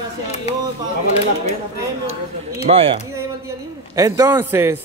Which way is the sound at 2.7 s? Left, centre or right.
Right.